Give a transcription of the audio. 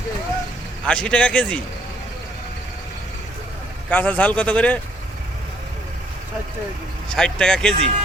80 টাকা কেজি। কাঁচা ঝাল কত করে? 60 টাকা কেজি।